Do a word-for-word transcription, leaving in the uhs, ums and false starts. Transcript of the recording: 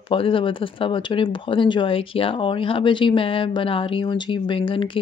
बहुत ही ज़बरदस्त था, बच्चों ने बहुत इन्जॉय किया। और यहाँ पे जी मैं बना रही हूँ जी बैंगन के।